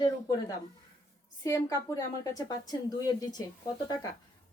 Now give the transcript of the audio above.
উপরে দাম। সেম কাপড়ে আমার কাছে পাচ্ছেন 2-এর নিচে। কত টাকা?